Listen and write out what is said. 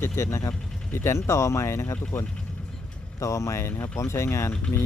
77 นะครับอีแตนต่อใหม่นะครับ ทุกคน ต่อใหม่นะครับ พร้อมใช้งานมี